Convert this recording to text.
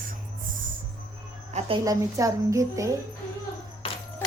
आता हिला मी चारून घेते.